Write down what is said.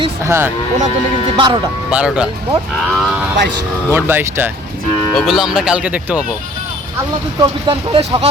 হ্যাঁ। ওনার জন্য কিনছি 12টা। 12টা। মোট 22। মোট 22টা। ওগুলো আমরা কালকে দেখতে পাবো। আল্লাহ যদি তৌফিক দান করে সকাল।